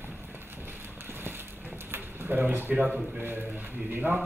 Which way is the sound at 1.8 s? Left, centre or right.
Right.